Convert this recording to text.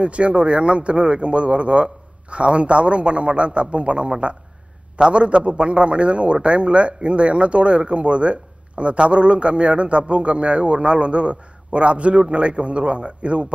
நிச்சயன்ற ஒரு எண்ணம் திருநீர் வைக்கும்போது வருதோ அவன் தவறும் பண்ண மாட்டான், தப்பும் பண்ண மாட்டான். தவறு தப்பு பண்ணுற மனிதன் ஒரு டைமில் இந்த எண்ணத்தோடு இருக்கும்போது அந்த தவறுகளும் கம்மியாகிடும், தப்பும் கம்மியாகி ஒரு நாள் வந்து ஒரு அப்சல்யூட் நிலைக்கு வந்துடுவாங்க. இது.